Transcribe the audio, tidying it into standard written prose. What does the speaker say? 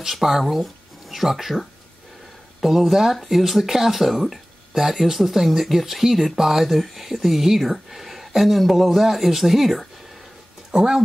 Spiral structure. Below that is the cathode. That is the thing that gets heated by the heater. And then below that is the heater. Around